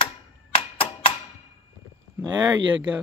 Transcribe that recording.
There you go.